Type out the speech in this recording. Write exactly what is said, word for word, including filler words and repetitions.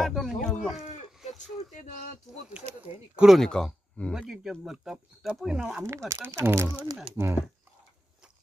겨울 추울 때는 두고 드셔도 되니까. 그러니까. 음. 뭐지, 저, 뭐, 떡, 떡볶이는 안 먹어. 떡 응. 먹는다. 음.